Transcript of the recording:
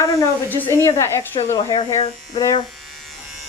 I don't know, but just any of that extra little hair over there.